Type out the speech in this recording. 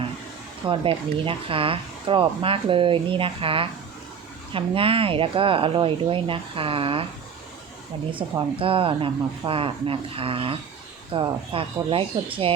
ทอดแบบนี้นะคะ กรอบมากเลยนี่นะคะ ทำง่ายแล้วก็อร่อยด้วยนะคะ วันนี้สมพรก็นำมาฝากนะคะ ก็ฝากกดไลค์กดแชร์